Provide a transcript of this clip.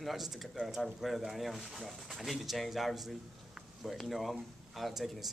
Just the type of player that I am. I need to change, obviously, but I'm taking it.